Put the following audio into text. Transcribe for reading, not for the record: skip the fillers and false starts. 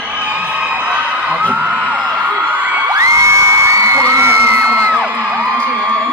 I'm putting him on the spot right now. Thank you, Ryan.